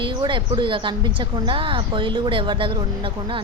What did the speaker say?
కూడా ఎప్పుడు ఇక కనిపించకుండా, పొయ్యిలు కూడా ఎవరి దగ్గర ఉండకుండా.